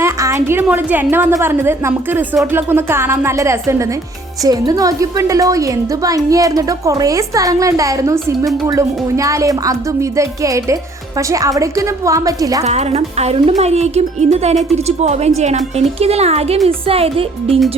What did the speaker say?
ആൻറ്റിയുടെ മോള് ജെന്ന വന്ന് പറഞ്ഞത് നമുക്ക് റിസോർട്ടിലൊക്കെ ഒന്ന് കാണാൻ നല്ല രസമുണ്ടെന്ന്. ചെന്ന് നോക്കിയപ്പോണ്ടല്ലോ എന്ത് ഭംഗിയായിരുന്നു കേട്ടോ. കുറേ സ്ഥലങ്ങളുണ്ടായിരുന്നു, സ്വിമ്മിംഗ് പൂളും ഊഞ്ഞാലയും അതും ഇതൊക്കെ ആയിട്ട്. പക്ഷെ അവിടേക്കൊന്നും പോകാൻ പറ്റില്ല, കാരണം അരുണും മരിയയ്ക്കും ഇന്ന് തന്നെ തിരിച്ചു പോവുകയും ചെയ്യണം. എനിക്കിതിൽ ആകെ മിസ്സായത് ഡിഞ്ചു.